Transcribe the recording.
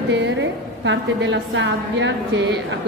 Vedere parte della sabbia che a